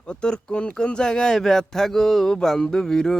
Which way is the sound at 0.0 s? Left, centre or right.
Centre.